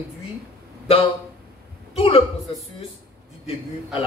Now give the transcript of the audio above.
Dans tout le processus du début à la